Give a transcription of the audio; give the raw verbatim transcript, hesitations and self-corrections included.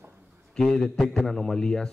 que detecten anomalías.